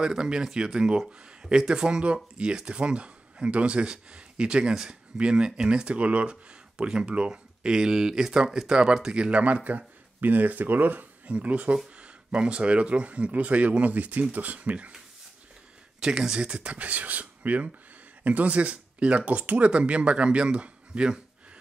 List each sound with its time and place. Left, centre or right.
0.0 s speech: centre
16.0 s speech: centre